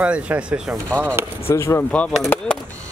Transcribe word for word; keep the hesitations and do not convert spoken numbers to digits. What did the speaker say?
Probably try switch from pop. Switch from pop on this?